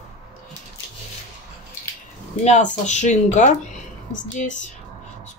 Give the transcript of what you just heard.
Мясо шинка здесь.